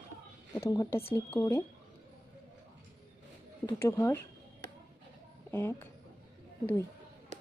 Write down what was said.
প্রথম ঘরটা স্লিপ করে দুটো ঘর, 1 2।